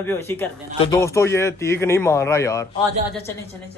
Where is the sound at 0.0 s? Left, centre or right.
Centre.